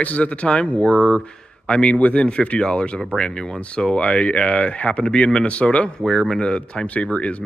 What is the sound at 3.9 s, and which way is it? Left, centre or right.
Speech, left.